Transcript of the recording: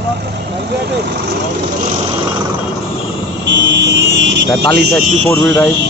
45 HP 4 wheel drive.